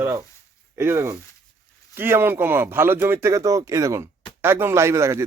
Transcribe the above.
এই যে দেখুন কি এমন কমা, ভালো জমির থেকে তো এই দেখুন একদম লাইভে দেখাচ্ছি।